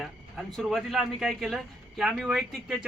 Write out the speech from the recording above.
आणि सुरुवातीला आम्ही काय केलं की आम्ही वैयक्तिक त्याच्या.